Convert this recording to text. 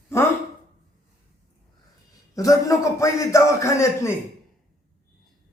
हा, रड नको, पहिले दवाखान्यात नाही.